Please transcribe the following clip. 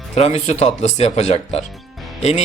Tiramisu tatlısı yapacaklar. En iyi